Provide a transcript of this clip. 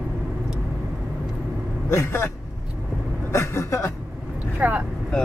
Try.